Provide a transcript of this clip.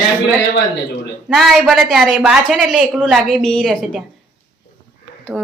ના, એ ભલે ત્યાં રહે, બા છે ને એટલે એકલું લાગે, બે રહેશે ત્યાં. તો.